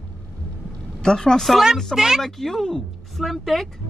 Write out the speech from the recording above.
That's why I said I wanted somebody like you. Slim thick?